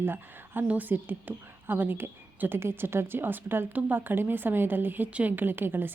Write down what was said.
ಅನ್ನೋ ಸಿಟ್ಟಿತ್ತು ಅವನಿಗೆ. ಜೊತೆಗೆ ಚಟರ್ಜಿ ಹಾಸ್ಪಿಟಲ್ ತುಂಬ ಕಡಿಮೆ ಸಮಯದಲ್ಲಿ ಹೆಚ್ಚು ಹೆಗ್ಗಳಿಕೆ ಗಳಿಸಿತ್ತು.